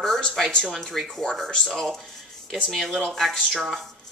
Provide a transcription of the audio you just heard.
By 2 3/4. So gives me a little extra.